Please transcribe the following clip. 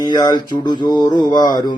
ചുടുചോറുവാരും.